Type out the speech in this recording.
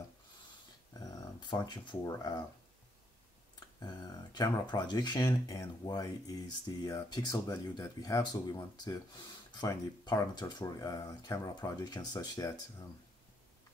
function for camera projection, and y is the pixel value that we have. So we want to find the parameters for camera projection such that